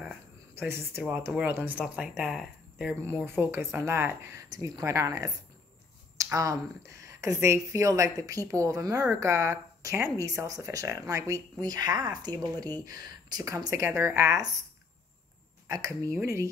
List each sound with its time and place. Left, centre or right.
0.6 s a woman's voice: right; by 2.3 s centre
2.9 s speech: right
4.5 s speech: right
6.3 s speech: right
11.6 s speech: right
15.7 s speech: right